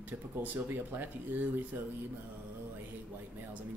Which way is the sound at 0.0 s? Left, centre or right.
Right.